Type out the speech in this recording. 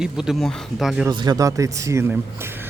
І будемо далі розглядати ціни.